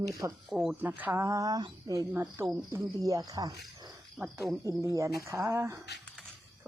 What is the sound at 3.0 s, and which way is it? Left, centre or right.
Speech, right.